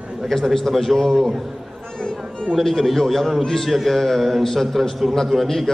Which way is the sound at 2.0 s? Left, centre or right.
Left.